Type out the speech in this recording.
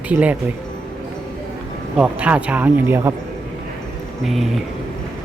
ที่แรกเลย ออกท่าช้างอย่างเดียวครับ นี่